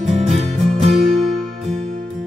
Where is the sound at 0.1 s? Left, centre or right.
Right.